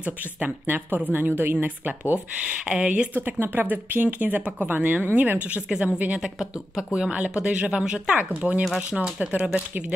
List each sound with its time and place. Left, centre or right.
0.0 s speech: right
2.6 s speech: centre
3.2 s speech: right